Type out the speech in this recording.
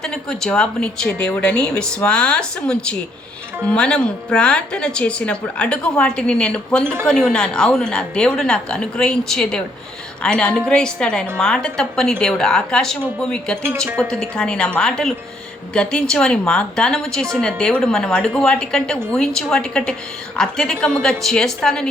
ప్రార్థనకు జవాబునిచ్చే దేవుడని విశ్వాసముంచి మనము ప్రార్థన చేసినప్పుడు అడుగు వాటిని నేను పొందుకొని ఉన్నాను. అవును, నా దేవుడు నాకు అనుగ్రహించే దేవుడు. ఆయన అనుగ్రహిస్తాడు. ఆయన మాట తప్పని దేవుడు. ఆకాశము భూమి గతించిపోతుంది, కానీ నా మాటలు గతించవని వాగ్దానము చేసిన దేవుడు మనం అడుగు వాటికంటే, ఊహించి వాటికంటే అత్యధికముగా చేస్తానని.